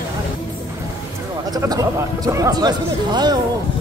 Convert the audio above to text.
아, 잠깐만. 저 꼭지가 손에 닿아요.